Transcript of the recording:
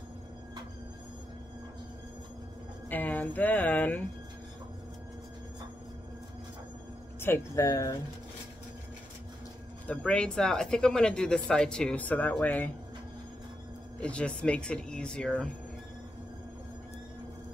And then take the braids out. I think I'm gonna do this side too, so that way it just makes it easier.